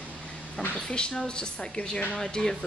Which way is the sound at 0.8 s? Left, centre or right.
Left.